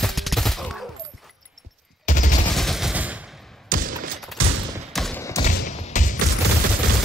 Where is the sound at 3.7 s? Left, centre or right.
Right.